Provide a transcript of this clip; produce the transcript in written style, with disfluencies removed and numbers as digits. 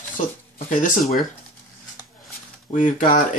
So, okay, this is weird. We've got